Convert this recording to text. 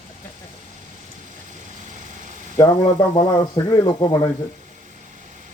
त्यामुळे आता मला सगळे लोक म्हणायचे.